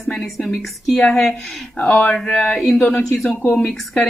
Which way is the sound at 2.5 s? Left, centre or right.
Centre.